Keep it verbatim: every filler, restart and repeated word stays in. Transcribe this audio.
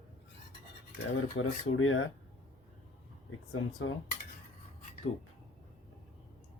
त्यावर परत सोडूया एक चमचो तूप.